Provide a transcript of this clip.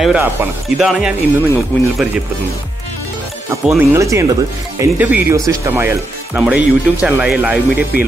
ഒരു ആപ്പാണ്. ഇതാണ് ഞാൻ ഇന്ന് നിങ്ങൾക്ക് മുന്നിൽ പരിചയപ്പെടുത്തുന്നത്. അപ്പോൾ നിങ്ങൾ ചെയ്യേണ്ടത്, എന്റെ വീഡിയോസ് ഇഷ്ടമായാൽ നമ്മുടെ യൂട്യൂബ് ചാനലായ live media P.